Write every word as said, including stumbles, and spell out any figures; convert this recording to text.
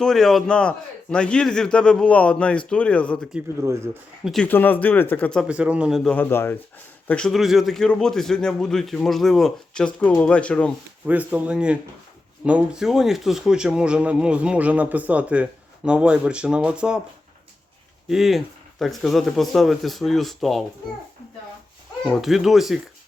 Історія одна на гільзі, в тебе була одна історія за такий підрозділ. Ну, ті, хто нас дивляться, кацапи все одно не догадаються. Так що, друзі, отакі роботи сьогодні будуть, можливо, частково вечором виставлені на аукціоні. Хто схоче, може, на- мо- зможе написати на Viber чи на WhatsApp і, так сказати, поставити свою ставку. Да. От, відосик.